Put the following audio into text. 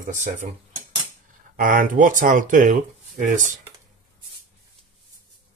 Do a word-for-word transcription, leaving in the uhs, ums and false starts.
The seven. And what I'll do is